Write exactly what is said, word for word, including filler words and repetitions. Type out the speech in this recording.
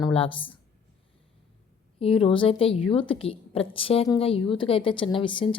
Vlogs. ఈ రోజైతే యూత్కి, ప్రత్యేకంగా యూత్కి అయితే చిన్న విషయం.